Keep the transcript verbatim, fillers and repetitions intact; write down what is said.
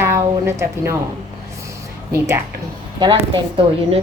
านะจ๊ะพี่น้อง นี่กะ กำลังแต่งตัวอยู่เนอะ.